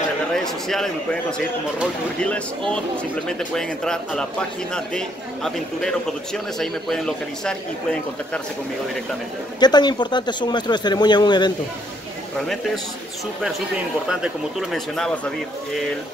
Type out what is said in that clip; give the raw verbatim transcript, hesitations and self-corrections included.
En las redes sociales me pueden conseguir como Rolf Virgiles o simplemente pueden entrar a la página de Aventurero Producciones, ahí me pueden localizar y pueden contactarse conmigo directamente. ¿Qué tan importante es un maestro de ceremonia en un evento? Realmente es súper, súper importante, como tú lo mencionabas, David. El